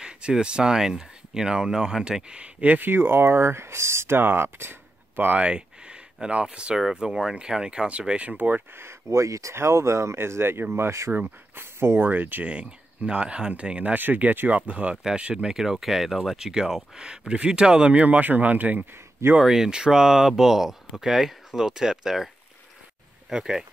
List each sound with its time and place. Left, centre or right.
0.0 s speech: centre
2.9 s speech: right
4.2 s speech: right
5.2 s speech: right
6.2 s speech: centre
8.2 s speech: right
8.7 s speech: right
12.0 s speech: right
12.4 s speech: right
13.9 s speech: right
14.5 s speech: right
15.4 s speech: centre; by 18.9 s right
19.4 s speech: centre
23.3 s speech: centre